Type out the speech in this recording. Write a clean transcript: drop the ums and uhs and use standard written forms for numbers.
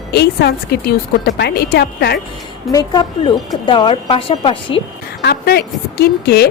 এই সানস্ক্রিনটি ইউজ করতে পারেন। এটা আপনার মেকআপ লুক দেওয়ার পাশাপাশি আপনার স্কিনকে